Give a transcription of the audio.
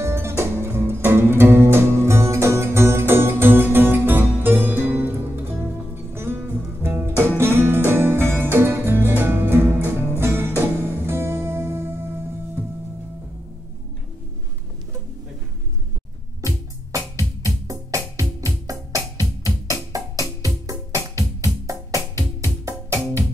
Thank you.